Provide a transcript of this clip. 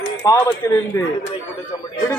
பாவத்திலிருந்து. விடுதலை கொடுக்க முடியும்.